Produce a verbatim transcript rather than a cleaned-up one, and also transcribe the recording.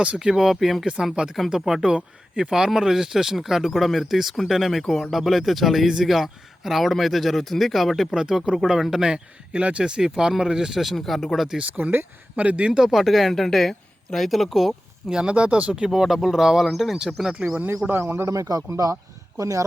Sukhibhava PM Kisan పథకంతో పాటు ఈ farmer registration card కూడా మీరు తీసుకుంటేనే మీకు డబ్బులు అయితే చాలా ఈజీగా రావడం అయితే జరుగుతుంది. కాబట్టి ప్రతి ఒక్కరు కూడా వెంటనే ఇలా చేసి farmer registration card కూడా తీసుకోండి. మరి దీంతో పాటుగా ఏంటంటే రైతులకు ఈ అన్నదాత సుఖీభవ డబ్బులు రావాలంటే నేను చెప్పినట్లు ఇవన్నీ కూడా ఉండడమే కాకుండా కొన్ని.